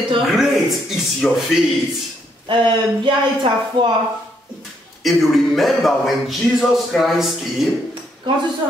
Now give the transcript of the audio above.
Great is your faith. Bien est ta foi. If you remember when Jesus Christ came, Quand tu te